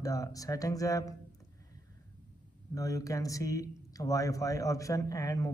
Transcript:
The settings app. Now you can see Wi-Fi option and